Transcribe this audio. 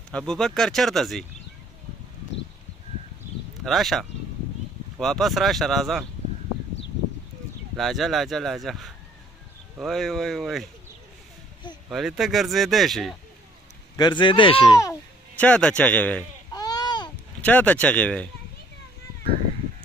ابوبکر چرته ځي؟ راشه واپس راشه، راځه. لاجه لاجه لاجه. وای وای وای، ولې ته ګرځېدی شي، ګرځېدی شي. چا ته چغې وې، چا ته چغې وې؟